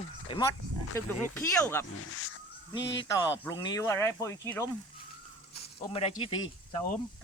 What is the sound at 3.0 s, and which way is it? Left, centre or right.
Speech, centre.